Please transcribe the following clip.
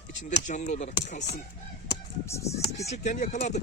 İçinde canlı olarak kalsın. Küçükken yakalardık.